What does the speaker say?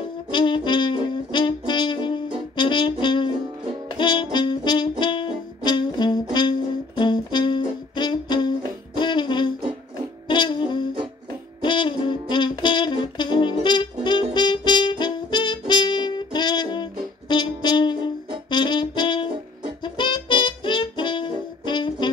(no speech)